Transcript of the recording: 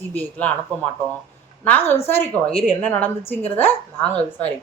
சிபிஐக்கெலாம் அனுப்ப மாட்டோம், நாங்கள் விசாரிக்கிறோம், இரு என்ன நடந்துச்சுங்கிறத நாங்கள் விசாரிக்கிறோம்.